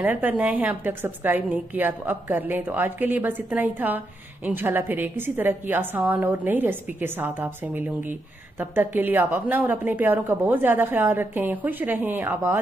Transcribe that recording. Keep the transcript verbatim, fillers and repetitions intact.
Channel पर नए हैं, अब तक सब्सक्राइब नहीं किया तो अब कर लें। तो आज के लिए बस इतना ही था। इंशाल्लाह फिर एक इसी तरह की आसान और नई रेसिपी के साथ आपसे मिलूंगी। तब तक के लिए आप अपना और अपने प्यारों का बहुत ज़्यादा ख्याल रखें, खुश रहें, आबाद।